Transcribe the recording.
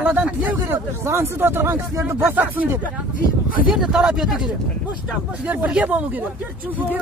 Алладан тілеу керек, заңсыз отырған кісілерді босатсын деп. Сіздер де талап ету керек. Сіздер бірге болу керек. Сіздер.